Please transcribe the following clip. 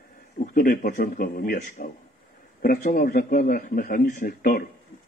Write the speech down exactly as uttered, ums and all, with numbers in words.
U której początkowo mieszkał. Pracował w zakładach mechanicznych Tor.